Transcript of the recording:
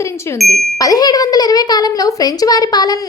విస్తరించి ఉంది. 1720 కాలంలో ఫ్రెంచ్ వారి పాలనలో.